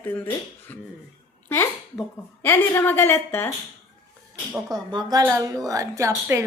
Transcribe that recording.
ತಿಂದು. ಬೊಕ್ಕ. ಏನಿರ ಮಗಲೆತ್ತ? ಬೊಕ ಮಗಳಲ್ಲು ಅಜ್ಜ ಅಪ್ಪೆ.